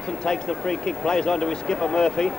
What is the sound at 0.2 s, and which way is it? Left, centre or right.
Speech, left.